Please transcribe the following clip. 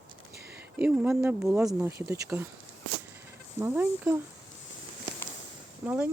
І в мене була знахідочка. Маленька, маленька.